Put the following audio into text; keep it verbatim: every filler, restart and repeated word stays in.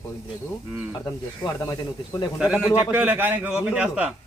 పోయింది లేదు. ఉమ్. అర్థం చేసుకో, అర్థమైతే నువ్వు తీసుకో, లేకుంటే సరే, నువ్వు డబ్బులు వాపస్ చెప్పేవులే కానీ ఇంకా ఓపెన్ చేస్తా.